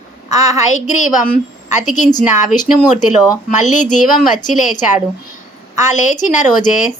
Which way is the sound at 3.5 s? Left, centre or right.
Left.